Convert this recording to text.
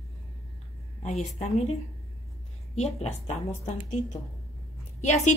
Ahí está, miren. Y aplastamos tantito. Y así.